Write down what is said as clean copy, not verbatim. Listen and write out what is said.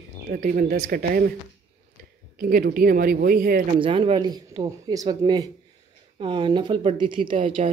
तकरीबन 10 का टाइम है, क्योंकि रूटीन हमारी वही है रमज़ान वाली। तो इस वक्त मैं नफल पढ़ती थी, तो चाहे।